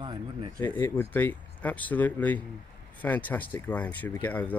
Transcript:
Line, wouldn't it? It would be absolutely fantastic, Graham, should we get over the